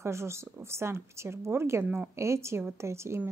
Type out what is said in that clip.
Нахожусь в Санкт-Петербурге, но эти вот эти именно.